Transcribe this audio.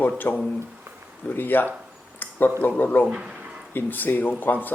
ชฌงค์ วิริยะ ลดลงลดลง อินทรีย์ของความสะ